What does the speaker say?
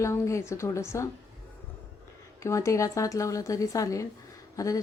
लावून घ्यायचं थोडंसं, किंवा तेलाचा हात लावला तरी चालेल. आता.